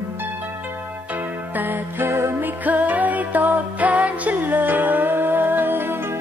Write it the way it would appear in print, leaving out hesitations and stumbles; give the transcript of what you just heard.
แต่เธอไม่เคยตอบแทนฉันเลย